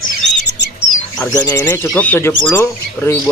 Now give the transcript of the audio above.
Harganya ini cukup 70.000.